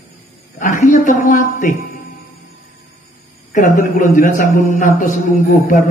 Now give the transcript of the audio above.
Akhirnya terlatih. Keranten kula jenengan sampun natos lungguh bar.